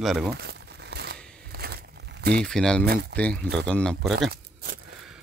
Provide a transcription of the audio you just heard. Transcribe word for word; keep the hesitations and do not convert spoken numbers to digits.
Largo. Y finalmente retornan por acá.